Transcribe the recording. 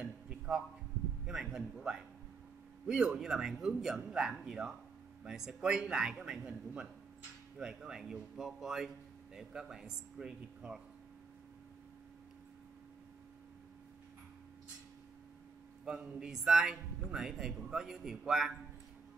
Record cái màn hình của bạn. Ví dụ như là bạn hướng dẫn làm gì đó, bạn sẽ quay lại cái màn hình của mình. Như vậy các bạn dùng PowerPoint để các bạn screen record. Phần design lúc nãy thầy cũng có giới thiệu qua.